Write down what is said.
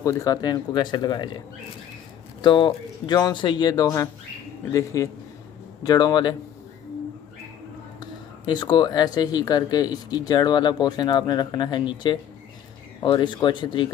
को दिखाते हैं इनको कैसे लगाया जाए। तो जौन से ये दो हैं, देखिए जड़ों वाले, इसको ऐसे ही करके इसकी जड़ वाला पोर्शन आपने रखना है नीचे और इसको अच्छे तरीके।